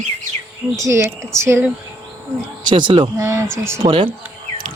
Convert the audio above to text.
জি, একটা ছেলে। চেয়েছিল? হ্যাঁ, চেয়েছিল। পরে?